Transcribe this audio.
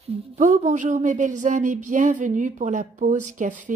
Beau bonjour mes belles âmes et bienvenue pour la pause café.